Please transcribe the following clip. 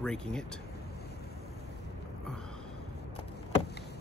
Breaking it.